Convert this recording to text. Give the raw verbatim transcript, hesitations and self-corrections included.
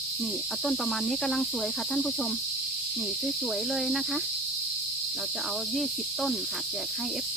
นี่เอาต้นประมาณนี้กำลังสวยค่ะท่านผู้ชม นี่สวยๆเลยนะคะ เราจะเอา ยี่สิบ ต้นค่ะ แจกให้ FC.